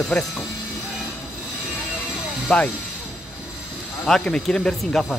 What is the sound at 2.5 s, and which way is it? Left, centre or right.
Speech, centre.